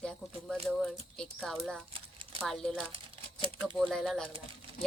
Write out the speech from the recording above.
त्या कुटुंबाजवळ एक कावळा पाळलेला चक्क बोलायला लागला.